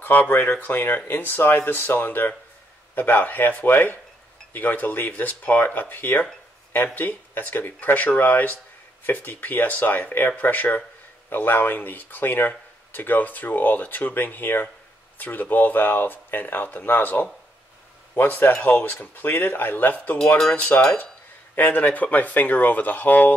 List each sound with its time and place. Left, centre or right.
0.0 s speech: left